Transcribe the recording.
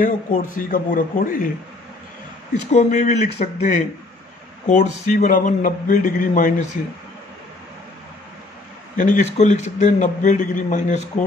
और कोण सी का पूरक कोण ए। इसको हम ये भी लिख सकते हैं कोण सी बराबर 90 डिग्री माइनस ए, यानी कि इसको लिख सकते हैं 90 डिग्री माइनस कोण।